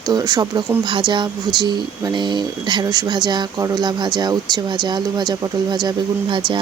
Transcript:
তো সব রকম ভাজা ভুজি, মানে ঢ্যাঁড়স ভাজা, করলা ভাজা, উচ্ছে ভাজা, আলু ভাজা, পটল ভাজা, বেগুন ভাজা।